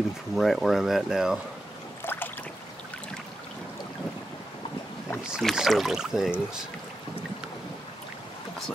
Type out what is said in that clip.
Even from right where I'm at now, I see several things. Looks